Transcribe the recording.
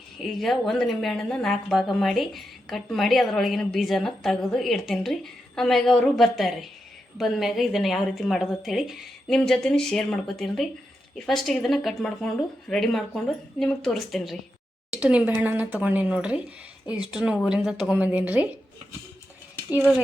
ಈಗ ಒಂದು ನಿಂಬೆಹಣ್ಣನ್ನು ನಾಲ್ಕು ಭಾಗ ಮಾಡಿ ಕಟ್ ಮಾಡಿ ಅದರೊಳಗಿನ ಬೀಜನ ತೆಗೆದು ಇಡ್ತೀನಿ ರೀ. ಆಮ್ಯಾಗ ಅವರು ಬರ್ತಾರೆ ರೀ. ಬಂದ್ಮ್ಯಾಗ ಇದನ್ನು ಯಾವ ರೀತಿ ಮಾಡೋದು ಅಂಥೇಳಿ ನಿಮ್ಮ ಜೊತೆನೂ ಶೇರ್ ಮಾಡ್ಕೋತೀನಿ ರೀ. ಫಸ್ಟಿಗೆ ಇದನ್ನು ಕಟ್ ಮಾಡಿಕೊಂಡು ರೆಡಿ ಮಾಡಿಕೊಂಡು ನಿಮಗೆ ತೋರಿಸ್ತೀನಿ ರೀ. ಇಷ್ಟು ನಿಂಬೆಹಣ್ಣನ್ನು ತೊಗೊಂಡೀನಿ ನೋಡಿರಿ. ಇಷ್ಟನ್ನು ಊರಿಂದ ತೊಗೊಂಬಂದೀನಿ ರೀ. ಇವಾಗ.